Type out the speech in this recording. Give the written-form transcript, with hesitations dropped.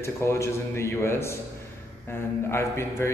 To colleges in the US, and I've been very